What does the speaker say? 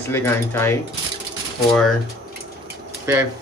Legan Thai for